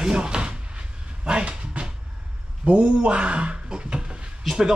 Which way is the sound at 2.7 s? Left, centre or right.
Right.